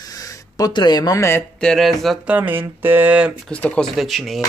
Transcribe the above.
Potremmo mettere esattamente questa cosa dei cinesi.